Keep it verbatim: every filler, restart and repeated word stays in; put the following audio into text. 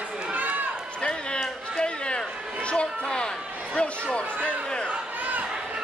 Stay there, stay there. Short time, real short, stay there.